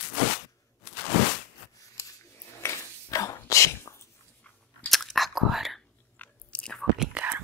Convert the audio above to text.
Prontinho. Agora eu vou pingar.